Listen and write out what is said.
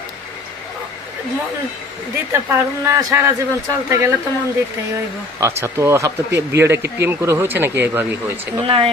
মন দিতে পারুম না, সারা জীবন চলতে গেলে তো মন দিতেই হইব। আচ্ছা, তো আপনার বিয়েটা কি প্রেম করে হয়েছে নাকি এভাবেই হয়েছিল? না।